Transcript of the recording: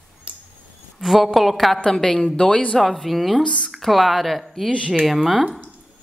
Vou colocar também 2 ovinhos, clara e gema.